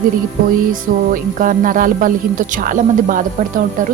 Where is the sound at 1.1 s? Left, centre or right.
Right.